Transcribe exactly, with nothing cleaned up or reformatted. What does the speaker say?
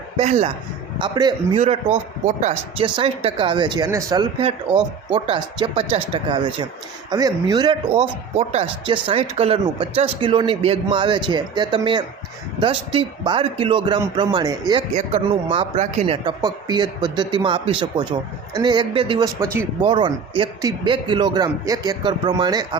પહેલાં આપણે muriate of potash જે સાઠ ટકા આવે છે અને sulphate of potash જે પચાસ ટકા આવે છે. હવે muriate of potash જે સાઠ કલરનું પચાસ કિલોની બેગમાં આવે છે તે તમે દસથી બાર કિલોગ્રામ પ્રમાણે એક એકરનું માપ રાખીને ટપક પિયત પદ્ધતિમાં આપી શકો છો અને એક બે દિવસ પછી બોરોન એકથી બે કિલોગ્રામ એક એકર પ્રમાણે.